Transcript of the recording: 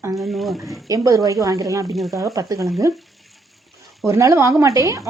அந்த 80 ரூபாய்க்கு வாங்கிடலாம் அப்படிங்கிறதுக்காக 10 கிழங்கு. ஒரு நாள் வாங்க மாட்டேன்.